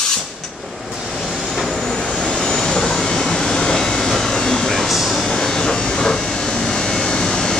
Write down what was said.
Nice.